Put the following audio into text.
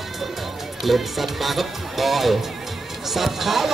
เล่นสั้นมาครับบอย สับขา